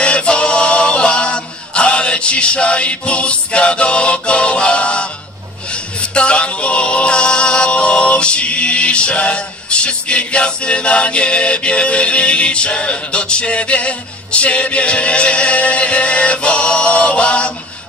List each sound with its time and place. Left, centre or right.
0.0 s male singing: left
6.1 s a capella: left